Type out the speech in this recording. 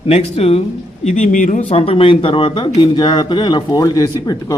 Next ఇది మీరు సొంతమైన తర్వాత దీన్ని జాగ్రత్తగా ఇలా ఫోల్డ్ చేసి పెట్టుకోవాలి.